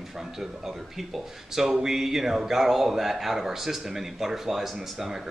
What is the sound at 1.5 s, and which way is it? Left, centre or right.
Speech, centre.